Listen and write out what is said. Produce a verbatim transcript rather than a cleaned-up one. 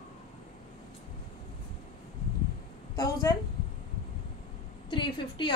Thousand three fifty.